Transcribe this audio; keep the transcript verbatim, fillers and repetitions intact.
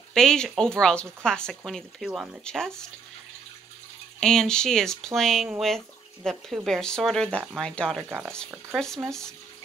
Beige overalls with classic Winnie the Pooh on the chest. And she is playing with the Pooh Bear sorter that my daughter got us for Christmas.